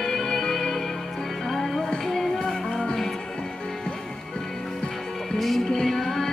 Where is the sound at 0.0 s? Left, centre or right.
Centre.